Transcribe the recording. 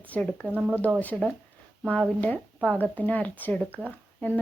അരച്ചെടുക്കുക. നമ്മൾ ദോശയുടെ മാവിന്റെ പാകത്തിന് അരച്ചെടുക്കുക.